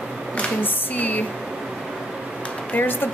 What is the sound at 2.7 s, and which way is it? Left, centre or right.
Speech, left.